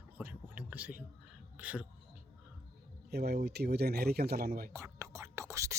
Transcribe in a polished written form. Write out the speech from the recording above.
ওখানে ওখানে উঠেছে কেউ কিসের? এ ভাই, ওই দেখেন হ্যারিকেন চালানো ভাই। গর্ত গর্ত খুঁজতেছে।